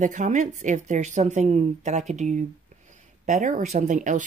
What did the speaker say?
The comments if there's something that I could do better or something else.